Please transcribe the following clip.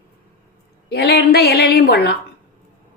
இலை இருந்தால் இலையிலையும் போடலாம்.